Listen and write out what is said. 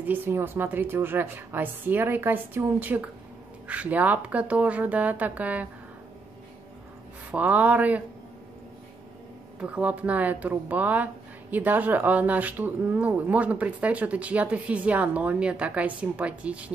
Здесь у него, смотрите, уже серый костюмчик, шляпка тоже, да, такая, фары, выхлопная труба. И даже ну, можно представить, что это чья-то физиономия такая симпатичненькая.